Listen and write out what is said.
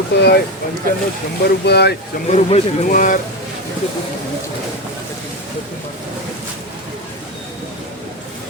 रुपये, 95, 100 रुपये, 100 रुपये शनिवार.